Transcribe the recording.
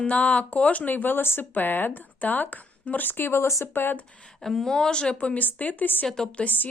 На кожний велосипед, так, морський велосипед, може поміститися, тобто